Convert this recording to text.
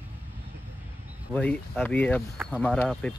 वही अभी अब हमारा पेपर।